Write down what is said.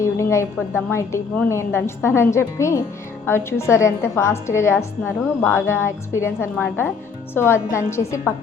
Evening అయిపోద్దమ్మా ఇటు నేను దంచుతానని చెప్పి అవి చూసారు ఎంత ఫాస్ట్గా చేస్తున్నారు, బాగా ఎక్స్పీరియన్స్ అనమాట. సో అది దంచేసి పక్కన.